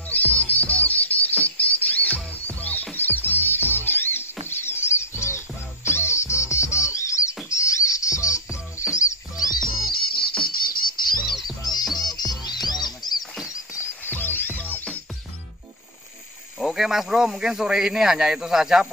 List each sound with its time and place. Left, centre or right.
0.1 s music: left
9.5 s music: left
10.4 s bird: left
11.8 s music: centre
12.1 s music: left
14.0 s music: left
16.5 s speech: centre